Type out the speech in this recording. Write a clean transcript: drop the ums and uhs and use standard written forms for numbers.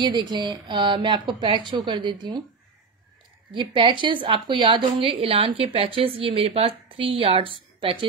ये देख लें, मैं आपको पैच शो कर देती हूँ। ये पैचेस आपको याद होंगे, इलान के पैचेस। ये मेरे पास 3 यार्ड्स पैचेस।